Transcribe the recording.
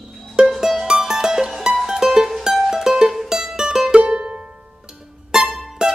(no speech)